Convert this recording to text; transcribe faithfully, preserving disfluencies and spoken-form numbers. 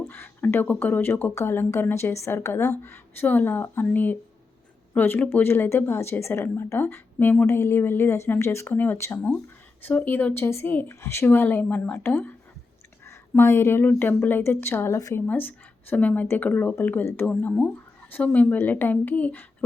అంటే ఒక్కొక్క రోజు ఒక్కొక్క అలంకరణ చేస్తారు కదా, సో అలా అన్ని రోజులు పూజలు అయితే బాగా చేశారనమాట. మేము డైలీ వెళ్ళి దర్శనం చేసుకుని వచ్చాము. సో ఇది వచ్చేసి శివాలయం అనమాట. మా ఏరియాలో టెంపుల్ అయితే చాలా ఫేమస్. సో మేమైతే ఇక్కడ లోపలికి వెళ్తూ ఉన్నాము. సో మేము వెళ్ళే టైంకి.